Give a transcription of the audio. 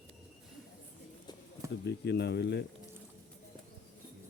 তো বিক্রি না হইলে।